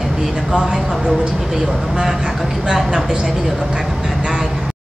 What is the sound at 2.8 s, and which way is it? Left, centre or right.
Speech, centre.